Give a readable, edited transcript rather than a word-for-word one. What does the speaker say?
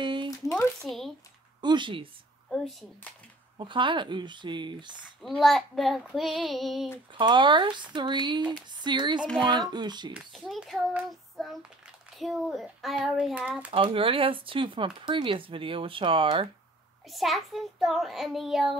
Mushy. Ooshies. Ooshie. What kind of Ooshies? Like the Queen. Cars 3 Series 1 Ooshies. Can we tell them some two I already have? Oh, he already has two from a previous video, which are Saxon Storm and the Yellow.